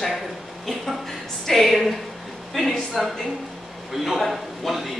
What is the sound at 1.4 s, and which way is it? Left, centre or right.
A man's voice, centre.